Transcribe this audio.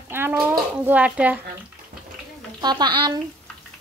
Anu nggo ada tataan.